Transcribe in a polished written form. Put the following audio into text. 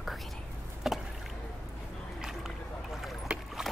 Go get it.